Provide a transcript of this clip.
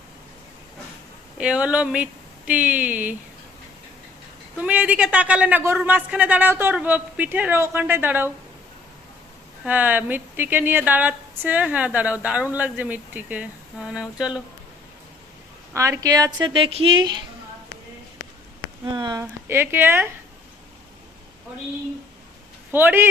এ হলো মিট্টি। তুমি এদিকে তাকালে না, গরুর মাঝখানে দাঁড়াও, তোর পিঠের ওখানটায় দাঁড়াও। হ্যাঁ, মিট্টিকে নিয়ে দাঁড়াচ্ছে। হ্যাঁ দাঁড়াও, দারুণ লাগছে মিট্টিকে। হ্যাঁ নাও, চলো। আর কে আছে দেখি। হ্যাঁ, এ কে? ফড়ি।